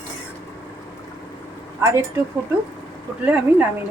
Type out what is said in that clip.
আর একটু ফুটুক, ফুটলে আমি নামিয়ে।